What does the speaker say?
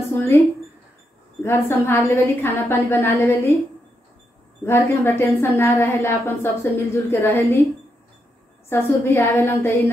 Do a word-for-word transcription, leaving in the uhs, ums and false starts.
सुनली, घर संभाल लेवेली, खाना पानी बना लेवेली, घर के हमरा टेंशन ना रहेला, अपन सबसे मिलजुल के रहेली। ससुर भी आवेलन त।